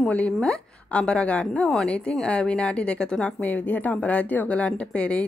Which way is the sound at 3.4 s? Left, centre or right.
Left.